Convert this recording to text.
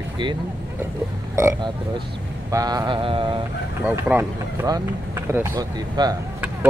Bikin terus Pak Paupron. Terus Godiva.